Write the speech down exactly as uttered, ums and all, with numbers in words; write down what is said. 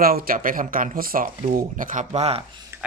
เราจะไปทำการทดสอบดูนะครับว่า